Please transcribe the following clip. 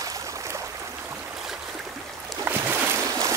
(no speech)